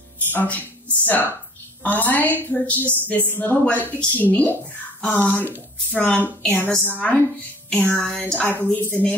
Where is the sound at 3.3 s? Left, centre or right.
Left.